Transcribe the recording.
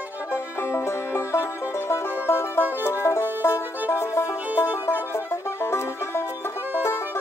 (no speech)